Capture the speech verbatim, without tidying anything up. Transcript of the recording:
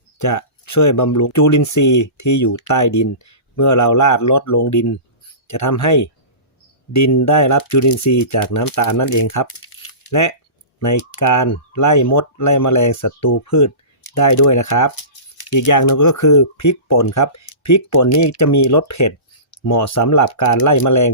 จะช่วยบำรุงจุลินทรีย์ที่อยู่ใต้ดิน เมื่อเราราดลดลงดิน จะทำให้ ดินได้รับจุลินทรีย์จากน้ำตาลนั่นเองครับ และในการไล่มดไล่แมลงศัตรูพืชได้ด้วยนะครับ อีกอย่างหนึ่งก็คือพริกป่นครับพริกป่นนี่จะมีรสเผ็ด เหมาะสำหรับการไล่แมลง